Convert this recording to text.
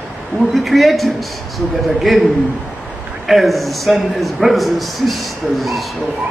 will be created so that again, as brothers and sisters of